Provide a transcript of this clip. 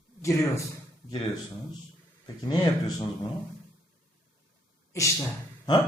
Giriyoruz. Giriyorsunuz. Peki niye yapıyorsunuz bunu? İşte. Ha?